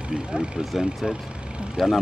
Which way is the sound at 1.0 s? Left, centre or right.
Centre.